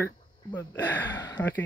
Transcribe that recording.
But I can't.